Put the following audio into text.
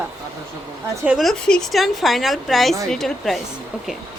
আচ্ছা, এগুলো fixed and final price, retail price. Okay.